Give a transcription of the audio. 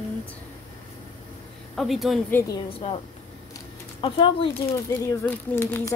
I'll be doing videos about. I'll probably do a video of opening these.